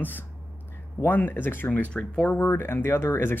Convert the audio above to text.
One is extremely straightforward and the other is